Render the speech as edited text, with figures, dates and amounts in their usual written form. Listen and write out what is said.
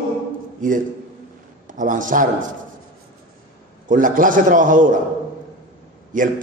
Y avanzar con la clase trabajadora y el